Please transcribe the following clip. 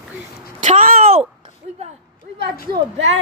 Talk! We about to do a bad.